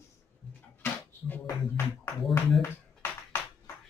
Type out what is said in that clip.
So we're going to do coordinate.